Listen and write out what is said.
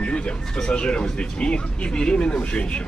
Людям, пассажирам с детьми и беременным женщинам.